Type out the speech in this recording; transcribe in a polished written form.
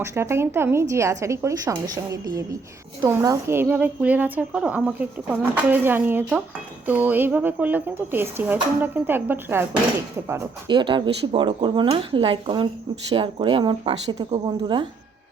মশলাটা কিন্তু আমি যে আচারই করি সঙ্গে সঙ্গে দিয়ে দিই। তোমরাও কি এইভাবে কুলের আচার করো? আমাকে একটু কমেন্ট করে জানিয়ে তো। তো এইভাবে করলেও কিন্তু টেস্টি হয়, তোমরা কিন্তু একবার ট্রাই করে দেখতে পারো। এটা আর বেশি বড় করবো না, like comment share করে আমার পাশে থেকো বন্ধুরা।